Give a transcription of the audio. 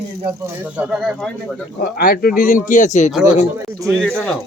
আর একটু ডিজাইন কি আছে একটু দেখেন। তুমি এটা নাও।